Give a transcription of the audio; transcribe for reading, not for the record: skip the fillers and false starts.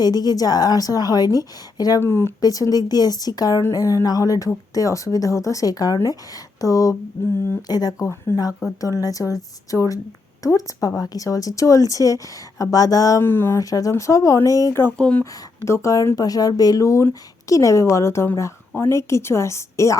এদিকে যা আসা হয়নি, এটা পেছন দিক দিয়ে এসেছি, কারণ না হলে ঢুকতে অসুবিধা হতো সেই কারণে। তো এ দেখো নাগরদোলনা চোর বাবা কী সব বলছে চলছে, বাদাম টাদাম সব অনেক রকম দোকান পাশার বেলুন, কী নেবে বলো তোমরা, অনেক কিছু।